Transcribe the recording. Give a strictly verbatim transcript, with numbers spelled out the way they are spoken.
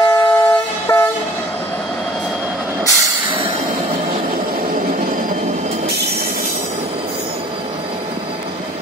(no speech)